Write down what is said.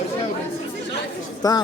Та.